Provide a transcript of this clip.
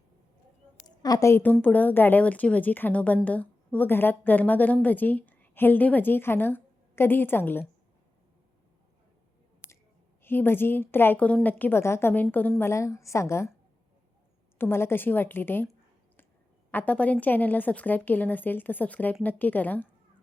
आता इथून पुढं गाड्यावरची भजी खाणं बंद व घरात गरमागरम भजी, हेल्दी भजी खाणं कधीही चांगलं. ही भजी ट्राय करून नक्की बघा, कमेंट करून मला सांगा तुम्हाला कशी वाटली ते. आतापर्यंत चॅनलला सबस्क्राईब केलं नसेल तर सबस्क्राईब नक्की करा.